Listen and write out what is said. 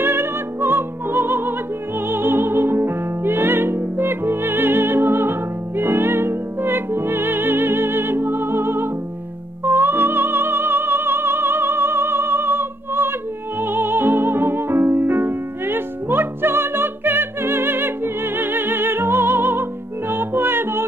Como yo, quien te quiera, quien te quiera como yo. Es mucho lo que te quiero, no puedo.